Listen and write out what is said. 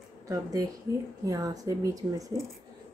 तो अब देखिए यहाँ से बीच में से।